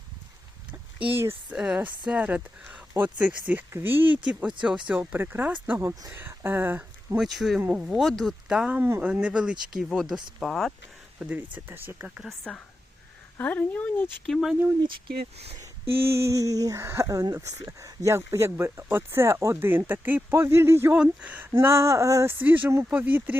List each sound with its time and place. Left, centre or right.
1.5 s speech: centre
3.7 s speech: right
4.3 s speech: centre
7.2 s speech: centre
8.4 s speech: centre
8.8 s speech: right; by 10.8 s centre
11.2 s speech: centre
12.5 s a woman's voice: centre
13.4 s speech: left
15.6 s a sound: right
16.8 s speech: right
21.0 s speech: centre; by 22.4 s right
22.4 s speech: right